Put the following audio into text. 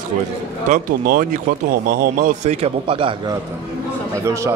Coisas. Tanto o Noni quanto o Romã. Romã eu sei que é bom pra garganta. Cadê o chá?